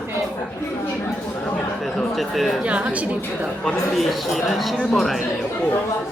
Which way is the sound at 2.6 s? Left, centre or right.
Centre.